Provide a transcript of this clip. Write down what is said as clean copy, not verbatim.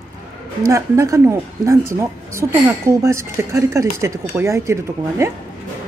中の、なんつうの、外が香ばしくてカリカリしてて、ここ焼いてるとこがね。